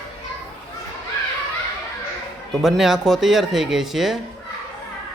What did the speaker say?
તો બંને આંખો તૈયાર થઈ ગઈ છે.